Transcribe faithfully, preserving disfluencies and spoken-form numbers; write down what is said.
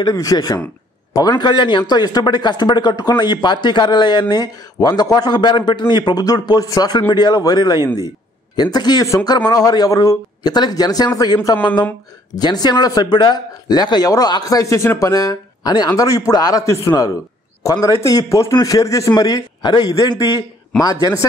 విశేషం. పవన్ కళ్యాణ్ ఎంతో ఇష్టపడి కష్టపడి కట్టుకున్న ఈ పార్టీ కార్యాలయాన్ని వంద కోట్లకు బేరం పెట్టిన ఈ ప్రబుద్ధుడి పోస్ట్ సోషల్ మీడియాలో వైరల్ అయింది. ఇంతకీ ఈ సుంకర మనోహర్ ఎవరు? ఇతనికి జనసేనతో ఏం సంబంధం? జనసేనలో సభ్యుడా లేక ఎవరో ఆకతాయి చేసిన పనా అని అందరూ ఇప్పుడు ఆరా తీస్తున్నారు. కొందరైతే ఈ పోస్టును షేర్ చేసి మరీ, అరే ఇదేంటి మా జనసేన